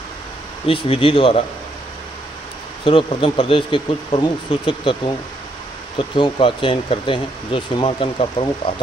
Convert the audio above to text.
इस विधि द्वारा सर्वप्रथम प्रदेश के कुछ प्रमुख सूचक तथ्यों का चयन करते हैं जो सीमांकन का प्रमुख आधार।